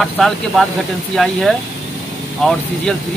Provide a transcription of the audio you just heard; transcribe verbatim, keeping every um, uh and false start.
आठ साल के बाद वैकेंसी आई है और सी G L three.